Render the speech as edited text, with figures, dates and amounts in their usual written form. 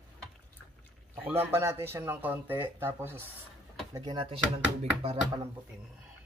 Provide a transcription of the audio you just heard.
Pakuluan pa natin siya ng konti, tapos lagyan natin siya ng tubig para palambutin.